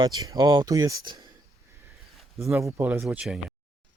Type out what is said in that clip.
O, tu jest znowu pole złocienia.